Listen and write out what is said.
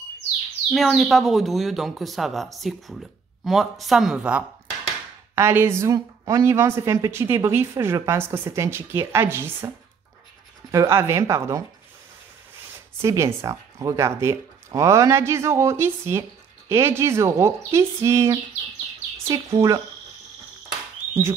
Mais on n'est pas bredouille, donc ça va, c'est cool. Moi, ça me va. Allez, zou, on y va, on se fait un petit débrief. Je pense que c'est un ticket à 10. À 20, pardon. C'est bien ça. Regardez. On a 10 euros ici et 10 euros ici. C'est cool. Du